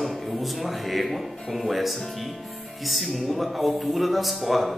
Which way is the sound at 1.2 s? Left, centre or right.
Centre.